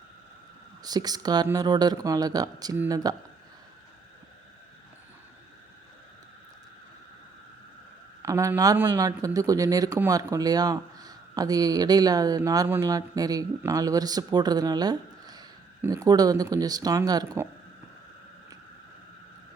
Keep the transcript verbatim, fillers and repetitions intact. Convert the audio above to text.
Six கார்னரோடு இருக்கும் அழகாக சின்னதாக. ஆனால் நார்மல் not வந்து கொஞ்சம் நெருக்கமாக இருக்கும் இல்லையா, அது இடையில அது நார்மல் not நிறைய நாலு வருஷம் போடுறதுனால இந்த கூடை வந்து கொஞ்சம் ஸ்ட்ராங்காக இருக்கும்.